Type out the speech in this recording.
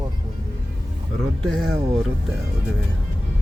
Родео, Родео, диви.